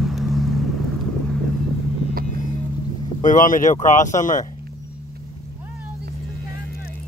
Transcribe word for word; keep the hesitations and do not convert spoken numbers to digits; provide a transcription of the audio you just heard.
We want me to do cross them or? Oh, these two guys right here.